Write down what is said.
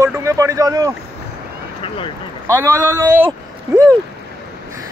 और डूंगे पानी आ जाओ, आ जाओ आ जाओ।